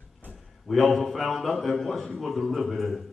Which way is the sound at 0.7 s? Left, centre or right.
Centre.